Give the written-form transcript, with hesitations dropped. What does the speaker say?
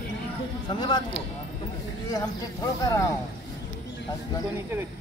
समझे बात को? तुम ये हम चेक थोड़ा कर रहा हूँ।